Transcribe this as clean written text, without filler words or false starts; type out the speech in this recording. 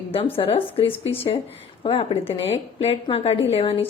એકદમ સરસ ક્રિસ્પી છે. હવે આપણે તેને એક પ્લેટમાં કાઢી લેવાની.